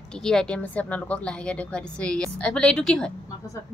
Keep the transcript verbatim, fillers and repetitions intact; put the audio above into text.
কি কি আইটেম আছে আপোনালোকক লাহেকৈ দেখুৱাই দিছোঁ। এইফালে এইটো কি হয়?